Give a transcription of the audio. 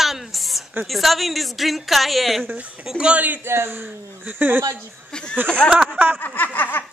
He's having this green car here. We call it Oma Jeep.